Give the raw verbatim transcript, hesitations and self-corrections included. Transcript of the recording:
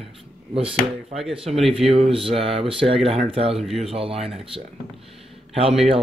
Let's say if I get so many views, uh, let's say I get a hundred thousand views, I'll line X it. Hell, maybe I'll